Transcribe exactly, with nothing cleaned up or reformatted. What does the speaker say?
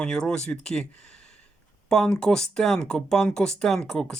Розвідки. Пан Костенко, пан Костенко.